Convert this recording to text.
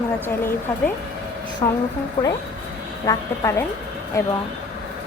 আপনারা চাইলে এইভাবে সংরক্ষণ করে রাখতে পারেন এবং।